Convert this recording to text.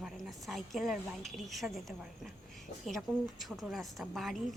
পারে না, সাইকেল আর বাইক, রিক্সা যেতে পারে না, এরকম ছোটো রাস্তা বাড়ির।